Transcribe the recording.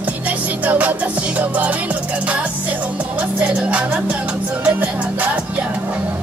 期待した私が悪いのかなって思わせるあなたの冷たい肌。 Yeah.